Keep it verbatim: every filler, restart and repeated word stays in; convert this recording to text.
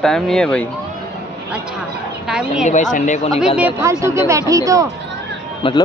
Time नहीं है भाई। अच्छा टाइम नहीं है। भाई, संडे को अभी बेफालतू के बैठे ही तो। मतलब।